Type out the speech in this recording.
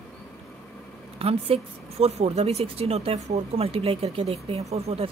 हम 6 4 4 अभी 16 होता है, 4 को मल्टीप्लाई करके देखते हैं, 4 4।